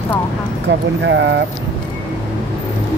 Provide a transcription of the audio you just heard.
2ค่ะ ขอบคุณครับ